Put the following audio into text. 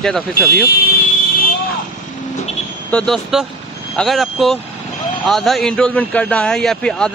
Panchayat office का view. तो दोस्तों अगर आपको आधार इनरोलमेंट करना है या फिर आधार।